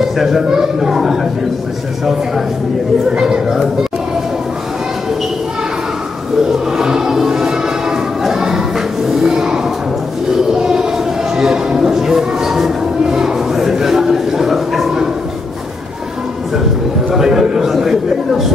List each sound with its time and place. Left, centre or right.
0.0 s a woman's voice: centre
3.1 s a woman's voice: centre
6.8 s music: centre
9.2 s a sound: centre
11.3 s music: centre
17.1 s a sound: centre